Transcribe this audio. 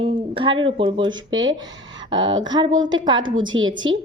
ঘাড়ের উপর বসবে। ঘাড় বলতে কাঁধ বুঝিয়েছি।